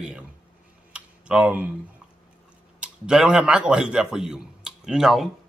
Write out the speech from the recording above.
in. They don't have microwaves there for you, you know.